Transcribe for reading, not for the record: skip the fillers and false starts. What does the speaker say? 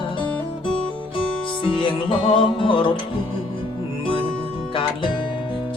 เสียงล้อรถลื่นเหมือนการเลื่อน